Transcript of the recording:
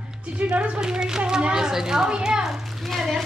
Did you notice what earrings I have on? Yes, I do. Oh, yeah. Yeah, that's.